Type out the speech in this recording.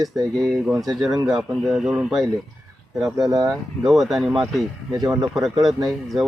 दिसतंय की घोणसाचे रंग आपण जर जवळून पाहिले तर आपल्याला गवत आणि माती याच्यामधला फरक कळत नाही. जवळ.